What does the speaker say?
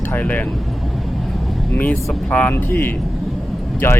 ไทยแลนด์ มีสะพานที่ใหญ่